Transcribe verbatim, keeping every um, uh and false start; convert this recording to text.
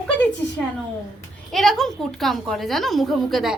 মুখে দিচ্ছিস কেন? এরকম কুটকাম করে জানো, মুখে মুখে দেয়।